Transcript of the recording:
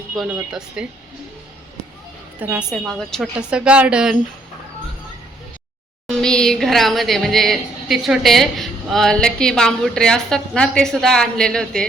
बनवत असते. तर असं आहे माझं छोटंसं गार्डन. मी घरामध्ये म्हणजे ते छोटे लकी बांबू ट्रे असतात ना, ते सुद्धा आणलेले होते.